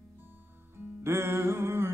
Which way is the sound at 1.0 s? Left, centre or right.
Right.